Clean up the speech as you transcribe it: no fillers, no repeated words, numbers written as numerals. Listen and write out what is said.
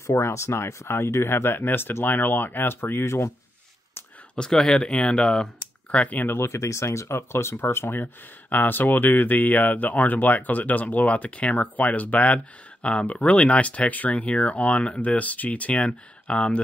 4-ounce knife. You do have that nested Linerlock as per usual. Let's go ahead and crack in to look at these things up close and personal here. So we'll do the orange and black because it doesn't blow out the camera quite as bad. But really nice texturing here on this G10.